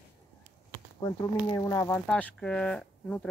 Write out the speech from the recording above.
Pentru mine e un avantaj că nu trebuie.